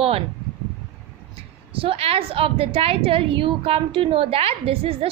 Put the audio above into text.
So as of the title, you come to know that this is the